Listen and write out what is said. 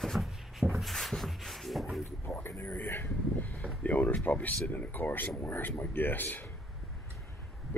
Yeah, here's the parking area. The owner's probably sitting in a car somewhere, is my guess.